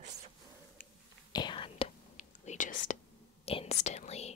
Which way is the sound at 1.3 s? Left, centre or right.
Centre.